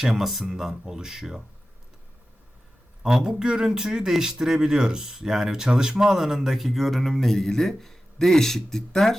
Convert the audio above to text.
Şemasından oluşuyor. Ama bu görüntüyü değiştirebiliyoruz. Yani çalışma alanındaki görünümle ilgili değişiklikler.